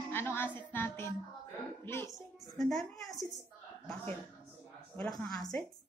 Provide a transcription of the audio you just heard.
Anong assets natin? Please. Ang dami assets. Bakit? Wala kang assets?